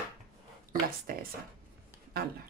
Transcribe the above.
la stesa. Allora,